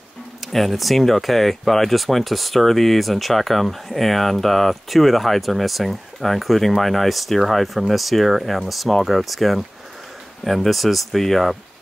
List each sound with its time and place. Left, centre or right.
0.5 s speech: centre